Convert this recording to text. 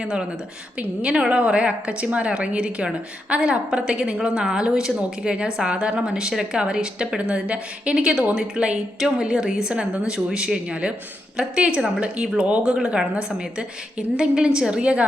എന്ന് പറയുന്നത്. അപ്പോൾ ഇങ്ങനെയുള്ള കുറേ അക്കച്ചിമാർ ഇറങ്ങിയിരിക്കുകയാണ്. അതിലപ്പുറത്തേക്ക് നിങ്ങളൊന്ന് ആലോചിച്ച് നോക്കിക്കഴിഞ്ഞാൽ സാധാരണ മനുഷ്യരൊക്കെ അവരെ ഇഷ്ടപ്പെടുന്നതിന്റെ എനിക്ക് തോന്നിയിട്ടുള്ള ഏറ്റവും വലിയ റീസൺ എന്തെന്ന് ചോദിച്ചു കഴിഞ്ഞാൽ, പ്രത്യേകിച്ച് നമ്മൾ ഈ വ്ളോഗുകൾ കാണുന്ന സമയത്ത് എന്തെങ്കിലും ചെറിയ